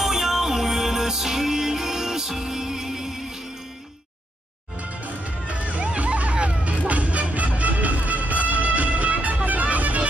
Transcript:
遥远的星星。